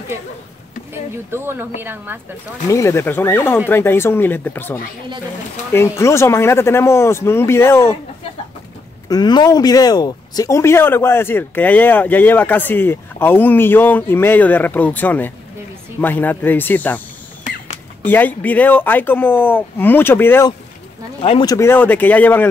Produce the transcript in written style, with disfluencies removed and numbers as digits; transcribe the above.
En YouTube nos miran más personas. Miles de personas, ahí no son 30, ahí son miles de personas. Miles de personas. Incluso, imagínate, tenemos un video, no un video, sí, un video les voy a decir, que ya lleva casi a 1,5 millones de reproducciones. De visita. Imagínate, de visita. Y hay videos, hay como muchos videos, hay muchos videos de que ya llevan el